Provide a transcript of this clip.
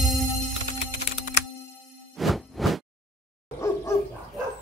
(no speech)